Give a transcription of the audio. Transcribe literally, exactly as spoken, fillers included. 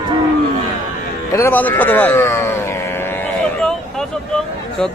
এটার বাজেট কত ভাই? চোদ্দ।